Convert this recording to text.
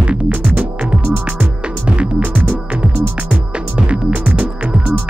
(no speech)